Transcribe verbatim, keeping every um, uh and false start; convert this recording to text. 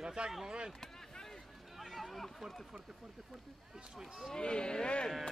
Saque, Juan Manuel. Vamos fuerte, fuerte, fuerte, fuerte. Eso es. Bien.